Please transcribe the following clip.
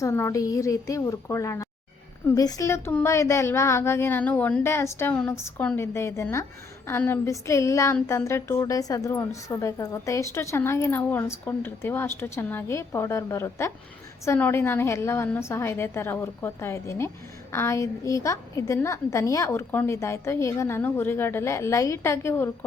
So ನೋಡಿ, ಈ ರೀತಿ ಹುರ್ಕೊಳ್ಳೋಣ. ಬಿಸಿಲು ತುಂಬ ಇದೆ ಅಲ್ವಾ, ಹಾಗಾಗಿ ನಾನು ಒನ್ ಡೇ ಅಷ್ಟೇ ಒಣಗಿಸ್ಕೊಂಡಿದ್ದೆ ಇದನ್ನು. ಬಿಸಿಲು ಇಲ್ಲ ಅಂತಂದರೆ 2 ಡೇಸ್ ಆದರೂ ಒಣಗಿಸ್ಕೋಬೇಕಾಗುತ್ತೆ. ಎಷ್ಟು ಚೆನ್ನಾಗಿ ನಾವು ಒಣಗಿಸ್ಕೊಂಡಿರ್ತೀವೋ ಅಷ್ಟು ಚೆನ್ನಾಗಿ ಪೌಡರ್ ಬರುತ್ತೆ. ಸೊ ನೋಡಿ, ನಾನು ಎಲ್ಲವನ್ನು ಸಹ ಇದೇ ಥರ ಹುರ್ಕೋತಾ ಇದ್ದೀನಿ. ಈಗ ಇದನ್ನು ಧನಿಯಾ ಹುರ್ಕೊಂಡಿದ್ದಾಯಿತು. ಈಗ ನಾನು ಹುರಿಗಡಲೆ ಲೈಟಾಗಿ.